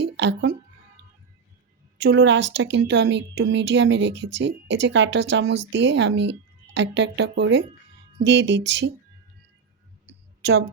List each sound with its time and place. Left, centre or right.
0.0 s music: right
2.0 s speech: right